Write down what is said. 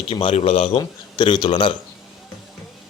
மாறியுள்ளதாகவும் தெரிவித்துள்ளனர்.